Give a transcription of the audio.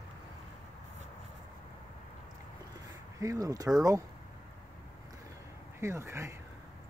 Hey, little turtle. Hey, little guy.